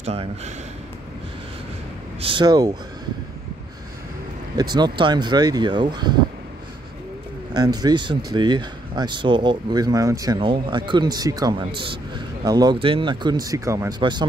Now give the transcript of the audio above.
Time. So, it's not Times Radio, and recently I saw with my own channel, I couldn't see comments. I logged in, I couldn't see comments. By some